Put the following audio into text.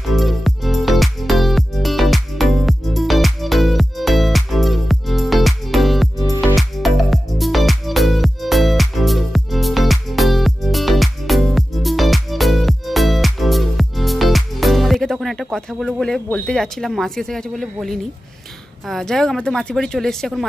তোমাদেরকে তখন একটা কথা বলে বলে বলতে যাচ্ছিলাম, মাসি এসে গেছে বলে বলিনি। যাই হোক, আমরা তো মাসির বাড়ি চলে এসেছি এখন।